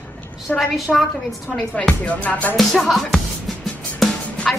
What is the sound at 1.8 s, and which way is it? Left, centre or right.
Music, centre.